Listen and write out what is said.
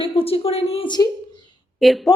কুচি করে নিয়েছি। এরপর।